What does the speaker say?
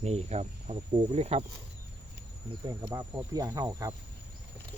นี่ครับเอาก็ปลูกเลยครับ ในแป้งกระบะพอเพียงเฮาครับ